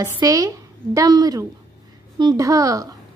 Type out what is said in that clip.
से डमरू। ढ।